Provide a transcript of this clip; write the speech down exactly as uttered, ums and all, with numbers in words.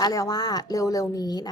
เรียกว่าเร็วๆนี้